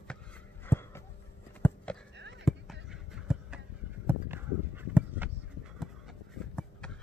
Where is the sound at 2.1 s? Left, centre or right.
Right.